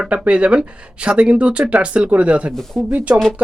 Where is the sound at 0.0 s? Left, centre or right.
Right.